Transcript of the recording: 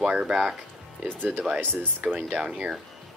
Wire back is the devices going down here.